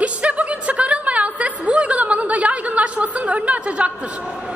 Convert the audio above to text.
İşte bugün çıkarılmayan ses bu uygulamanın da yaygınlaşmasının önünü açacaktır.